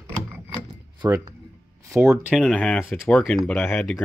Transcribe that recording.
For a Ford 10.5, it's working, but I had to